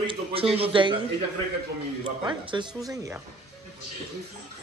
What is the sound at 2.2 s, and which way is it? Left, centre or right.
Speech, centre.